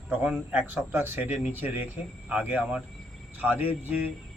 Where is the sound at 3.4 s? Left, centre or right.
Right.